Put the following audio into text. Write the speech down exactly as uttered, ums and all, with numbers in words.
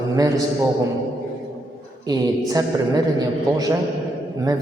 Мир з Богом. І це примирення Боже ми.